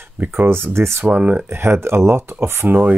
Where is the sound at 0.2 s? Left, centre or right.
Right.